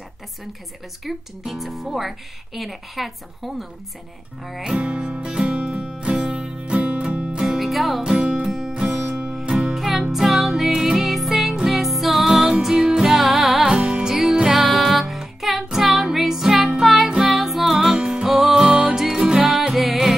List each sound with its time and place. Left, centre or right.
1.0 s speech: centre
4.6 s music: centre
7.4 s music: centre
8.0 s music: centre
9.3 s music: centre
13.7 s music: centre
17.7 s music: centre
18.7 s music: right
18.9 s music: centre